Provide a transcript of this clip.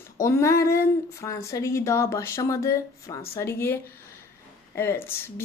Onların Fransa Ligi daha başlamadı. Fransa Ligi. Evet.